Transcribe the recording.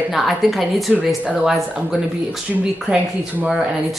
Now I think I need to rest, otherwise I'm going to be extremely cranky tomorrow and I need to